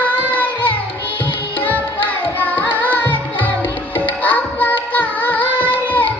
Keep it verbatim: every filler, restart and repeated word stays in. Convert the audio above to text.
मी अपराध मी अपकार.